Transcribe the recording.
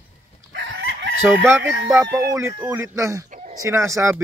So bakit ba paulit-ulit na sinasabi?